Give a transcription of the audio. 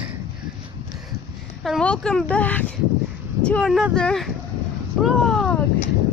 And welcome back to another vlog.